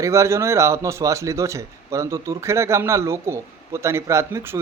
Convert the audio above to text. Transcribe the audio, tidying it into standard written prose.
પરિવારજનોએ રાહતનો શ્વાસ લીધો છે, પરંતુ તુરખેડા ગામના લોકો પોતાની પ્રાથમિક